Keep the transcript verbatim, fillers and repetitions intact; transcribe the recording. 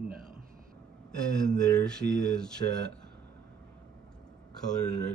Now. And there she is, chat. Color is ready.